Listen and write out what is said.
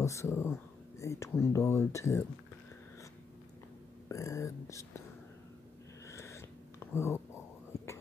Also, a $20 tip. And well,